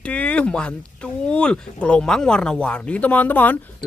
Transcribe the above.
Mantul. Kelomang warna-warni teman-teman.